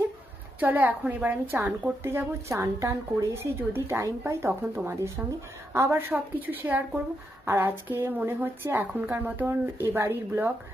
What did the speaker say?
চলো এখন এবার আমি চান করতে যাব। চান টান করে এসে যদি টাইম পাই তখন তোমাদের সঙ্গে আবার সব কিছু শেয়ার করব। আর আজকে মনে হচ্ছে এখনকার মতন এবাড়ির ব্লগ।